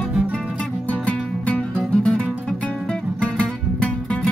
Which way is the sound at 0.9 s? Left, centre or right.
Left.